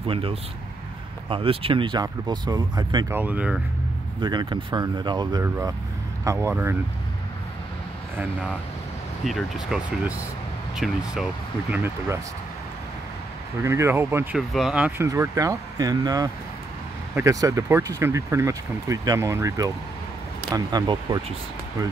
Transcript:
Windows. This chimney's operable, so I think all of they're going to confirm that all of their hot water and heater just goes through this chimney, so we can omit the rest. We're going to get a whole bunch of options worked out, and like I said, the porch is going to be pretty much a complete demo and rebuild on both porches.